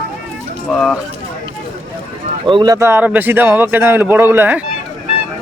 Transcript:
বাহ, ওগুলা তো আরো বেশি দাম হবে কেন বড়গুলা? হ্যাঁ।